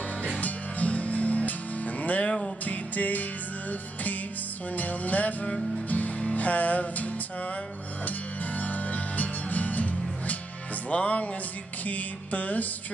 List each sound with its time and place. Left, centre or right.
0.2 s music: left
2.2 s music: centre
2.6 s music: left
4.7 s music: left
8.5 s music: left
11.8 s mantra: left